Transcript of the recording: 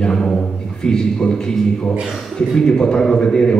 Abbiamo il fisico, il chimico, che quindi potranno vedere.